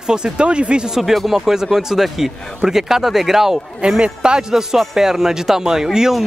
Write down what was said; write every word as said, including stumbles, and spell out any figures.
Fosse tão difícil subir alguma coisa quanto isso daqui, porque cada degrau é metade da sua perna de tamanho e eu